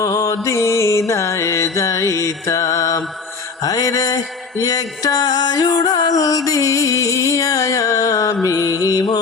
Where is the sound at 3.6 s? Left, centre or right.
Left.